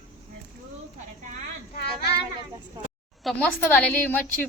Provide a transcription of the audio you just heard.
तर मस्त झालेली मच्छी.